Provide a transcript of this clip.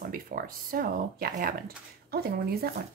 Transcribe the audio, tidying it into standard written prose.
one before. So yeah, I haven't. I think I'm gonna use that one.